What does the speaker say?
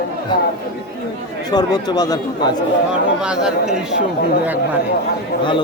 সর্বোচ্চ বাজার কত আছে? বাজার 2300 একবারে। ভালো।